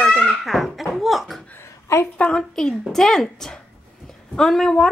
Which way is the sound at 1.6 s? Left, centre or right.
Left.